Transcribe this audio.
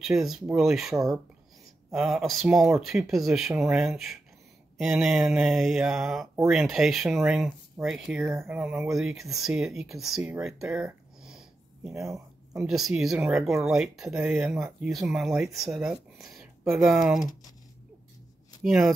Is really sharp, a smaller two-position wrench, and then a orientation ring right here. I don't know whether you can see it. You can see right there. You know, I'm just using regular light today. I'm not using my light setup. But, you know,